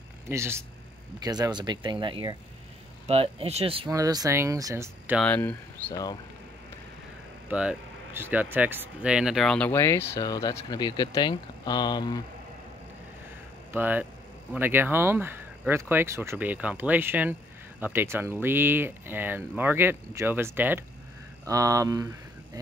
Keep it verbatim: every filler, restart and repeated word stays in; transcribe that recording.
It's just because that was a big thing that year. But it's just one of those things, and it's done, so. But just got text saying that they're on their way, so that's gonna be a good thing. Um, but when I get home, Earthquakes, which will be a compilation, updates on Lee and Margaret, Jova's dead. Um,